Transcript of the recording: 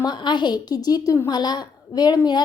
आहे की जी तुम्हाला वेळ मिळाला.